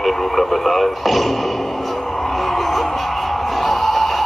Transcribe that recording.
In room number 9.